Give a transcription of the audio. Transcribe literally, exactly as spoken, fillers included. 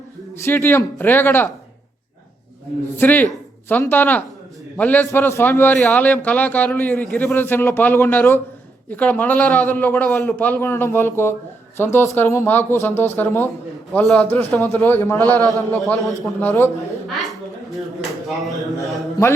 CTM రేగడ Shri సంతాన మల్లేశ్వర స్వామివారి ఆలయం కళాకారులు ఈ గిరి ప్రదర్శనలో పాల్గొన్నారు. ఇక్కడ మండలారాధనలో కూడా వాళ్ళు పాల్గొనడం వాళ్ళకు సంతోషకరము, మాకు సంతోషకరము. వాళ్ళు అదృష్టవంతులు, ఈ మండలారాధనలో పాల్పంచుకుంటున్నారు. మళ్ళీ.